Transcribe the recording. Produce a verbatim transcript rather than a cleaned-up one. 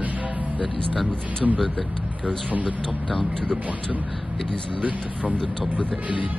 That is done with timber that goes from the top down to the bottom. It is lit from the top with the L E D.